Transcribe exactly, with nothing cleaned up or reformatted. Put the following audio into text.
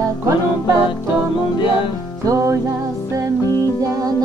Con un pacto mundial. Soy la semilla.